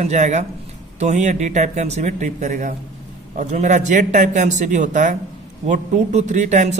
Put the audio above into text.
जाएगा तो ही ये डी टाइप का एमसीबी ट्रिप करेगा। और जो मेरा जेड टाइप का एमसीबी होता है वो 2 to 3 times.